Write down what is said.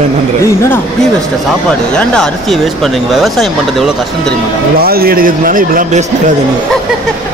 ஏய், என்னடா அப்படியே வேஸ்ட்டா சாப்பாடு? ஏன்டா அரிசியை வேஸ்ட் பண்ணுறீங்க? விவசாயம் பண்ணுறது எவ்வளோ கஷ்டம் தெரியுமா? விலாக் எடுக்கிறதுனால இப்படிலாம் பேசுறாது நீ.